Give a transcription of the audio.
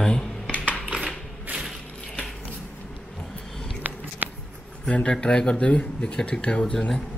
ନାହିଁ। ଫ୍ୟାନ୍ଟା ଟ୍ରାଏ କରିଦେବି, ଦେଖିବା ଠିକ୍ଠାକ୍ ହେଉଛି ନା ନାହିଁ।